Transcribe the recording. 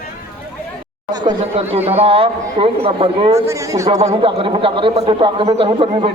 शंकर शंकर की धरा एक नंबर के कृपया वही जाकर पूजा करें, मंदिर प्रांगण में कहीं पर भी।